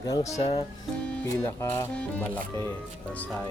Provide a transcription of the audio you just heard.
Hanggang sa pinakamalaki na size.